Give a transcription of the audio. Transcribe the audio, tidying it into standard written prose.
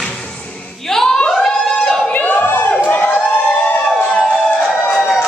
Yo, yo, yo, yo, yo!